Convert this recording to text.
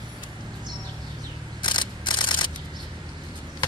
(no speech)